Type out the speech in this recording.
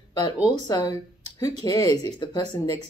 But also, who cares if the person next